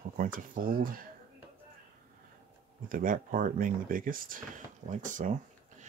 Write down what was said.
We're going to fold with the back part being the biggest, like so.